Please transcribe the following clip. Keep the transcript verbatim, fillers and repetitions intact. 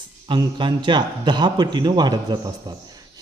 अंकांच्या दहा पटीनं वाढत जात असतात.